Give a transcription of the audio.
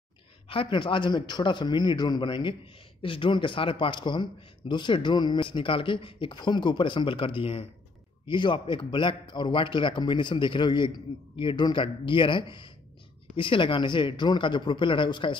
Hi friends, आज हम एक छोटा सा मिनी ड्रोन बनाएंगे। इस ड्रोन के सारे पार्ट्स को हम दूसरे ड्रोन में से निकाल के एक फोम के ऊपर असेंबल कर दिए हैं। ये जो आप एक ब्लैक और वाइट कलर का कॉम्बिनेशन देख रहे हो, ये ड्रोन का गियर है। इसे लगाने से ड्रोन का जो प्रोपेलर है उसका।